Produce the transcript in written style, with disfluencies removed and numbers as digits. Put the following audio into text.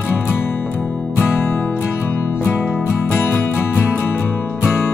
(no speech)